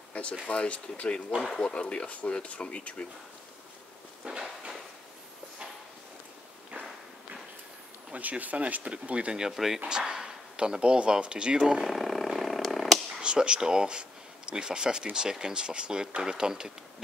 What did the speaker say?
It's advised to drain 1/4 litre fluid from each wheel. Once you've finished bleeding your brakes, turn the ball valve to zero, switch it off, leave for 15 seconds for fluid to return to